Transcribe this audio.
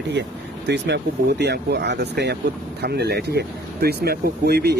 ठीक है। तो इसमें आपको बहुत ही आपको आदर्श का आपको थंबनेल है, ठीक है। तो इसमें आपको कोई भी